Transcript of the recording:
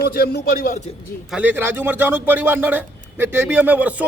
છે, એમનું પરિવાર છે. ખાલી એક રાજુ મરચાનું જ પરિવાર નડે ને તે બી અમે વર્ષો.